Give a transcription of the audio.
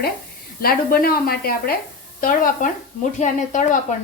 આપણે લાડુ બનાવવા માટે આપણે તળવા પણ, મુઠિયાને તળવા પણ.